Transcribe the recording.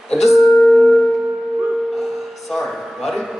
And just... Sorry, everybody.